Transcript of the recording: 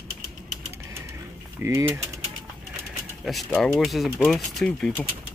Yeah, that Star Wars is a bus too, people.